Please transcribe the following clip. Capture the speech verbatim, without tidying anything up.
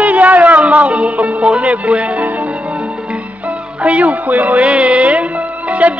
ရတော့မောင်ကိုမခေါ်နဲ့ကွယ်ခရုခွေခွေရှက်။